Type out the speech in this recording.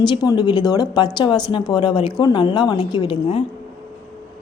இஞ்சி பூண்டு விழுதோட பச்சை வாசனை போகிற வரைக்கும் நல்லா வணக்கி விடுங்க.